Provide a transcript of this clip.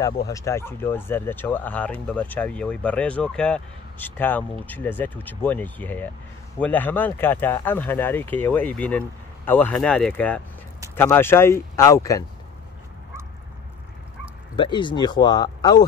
بۆ 80 کیلۆ زەردەچەوە ئەهاڕین بە بەرچاوی ئێوەی بەڕێزۆ کە چ تام و چ لەزەت و چ بۆنێکی هەیە. و لە هەمان کاتا ئەم هەنارەی کە ئێوە ئەیبینن ئەوە هەنارێکە، تەماشای ئاو کەن بە ئیزنی خوا ئەو.